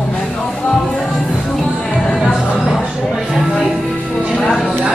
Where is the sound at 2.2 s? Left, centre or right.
Centre.